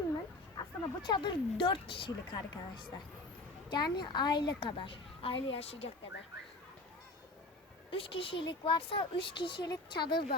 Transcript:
Aslında bu çadır 4 kişilik arkadaşlar. Yani aile kadar. Aile yaşayacak kadar. 3 kişilik varsa 3 kişilik çadır da.